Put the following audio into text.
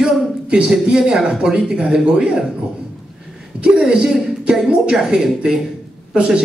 Que se tiene a las políticas del gobierno. Quiere decir que hay mucha gente, no sé si